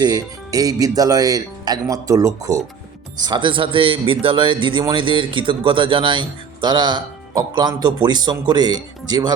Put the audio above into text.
এই বিদ্যালয়ের একমাত্র লক্ষ্য। সাথে সাথে বিদ্যালয়ের দিদিমণিদের কৃতজ্ঞতা জানাই, তারা অক্লান্ত পরিশ্রম করে যেভাবে।